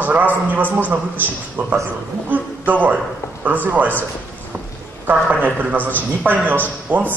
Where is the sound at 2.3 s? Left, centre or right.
Right.